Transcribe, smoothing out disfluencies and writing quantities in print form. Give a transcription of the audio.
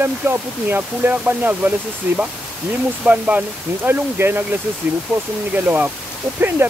Emhlophe uthi ngiyakhuleka kubanikazi balesi siba, yimi usibanibani, ngicela ukungena kulesi siba, uphose umnikelo wakho. Uphinde.